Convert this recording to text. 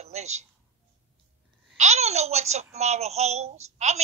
Collision. I don't know what tomorrow holds. I